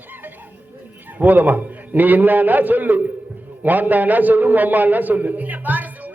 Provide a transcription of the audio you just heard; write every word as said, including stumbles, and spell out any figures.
போதுமா? நீ என்னன்னா சொல்லு, வாத்தானா சொல்லு, உம்மானா சொல்லு. இல்ல பாரஸ்.